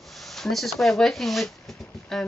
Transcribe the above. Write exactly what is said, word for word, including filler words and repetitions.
And this is where working with um,